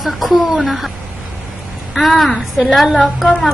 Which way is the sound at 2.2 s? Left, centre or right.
Centre.